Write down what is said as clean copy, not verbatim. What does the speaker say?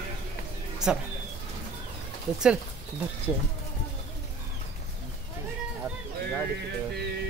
चला चल बच्चे. गाडी कुठं?